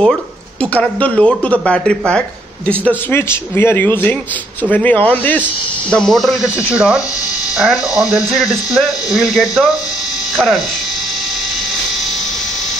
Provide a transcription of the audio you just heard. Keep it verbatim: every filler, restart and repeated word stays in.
To connect the load to the battery pack. This is the switch we are using. So when we on this, the motor will get switched on, and on the L C D display we will get the current.